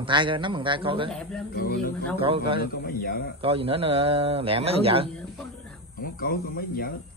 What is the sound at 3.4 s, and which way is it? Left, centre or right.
A man's voice, right.